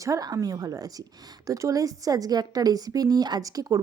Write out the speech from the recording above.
আর আমিও ভালো আছি। তো চলে এসেছি আজকে একটা রেসিপি নিয়ে। আজকে করব।